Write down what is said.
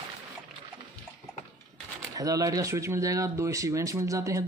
Hazard light का switch मिल जाएगा, दो एसी वेंट्स मिल जाते हैं।